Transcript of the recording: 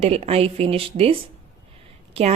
I finish this? Can.